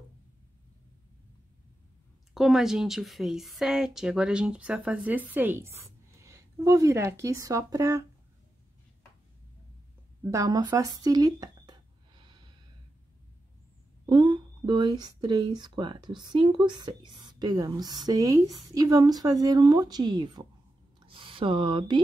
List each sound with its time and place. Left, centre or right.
2.3 s a woman's voice: centre
10.3 s speech: centre
12.2 s snort: centre
14.0 s speech: centre